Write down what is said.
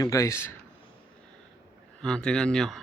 Guys. Tingnan nyo.